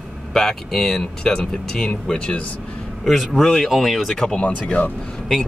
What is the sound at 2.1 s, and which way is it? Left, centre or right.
Speech, left.